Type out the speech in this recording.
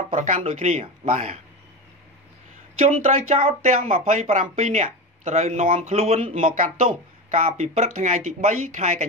ប្រកាន់ដូចគ្នា។ បាទ ជនត្រូវចោទទាំង27នាក់ត្រូវនាំខ្លួនមកកាត់ទោសកាលពីព្រឹកថ្ងៃទី3ខែក